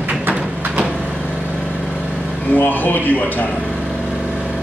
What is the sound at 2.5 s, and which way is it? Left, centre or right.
Speech, left.